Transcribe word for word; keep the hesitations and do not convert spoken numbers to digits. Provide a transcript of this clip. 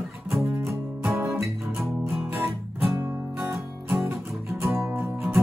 (no speech)